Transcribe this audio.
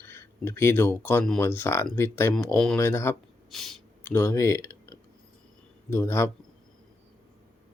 พี่ดูก้อนมวลสารพี่เต็มองค์เลยนะครับ ดูนะพี่ ดูนะครับ